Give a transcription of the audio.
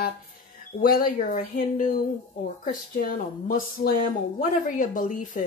Whether you're a Hindu or Christian or Muslim or whatever your belief